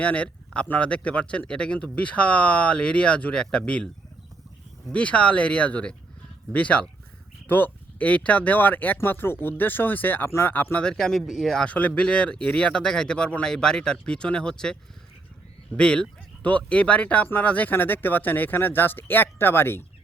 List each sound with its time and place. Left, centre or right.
0.0 s speech: centre
4.9 s speech: centre
10.8 s speech: centre
11.6 s speech: centre